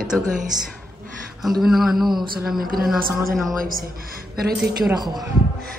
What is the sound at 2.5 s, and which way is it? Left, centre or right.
Speech, right.